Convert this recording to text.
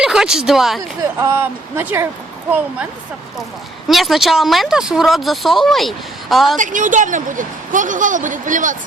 Хочешь два? Вначале Кока-колу Ментос, а потом. Не, сначала ментос в рот засовывай. Так неудобно будет. Кока-кола будет выливаться.